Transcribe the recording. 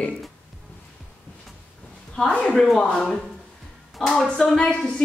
Hi everyone! Oh, it's so nice to see.